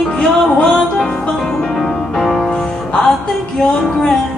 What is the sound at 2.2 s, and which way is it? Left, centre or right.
Music, centre.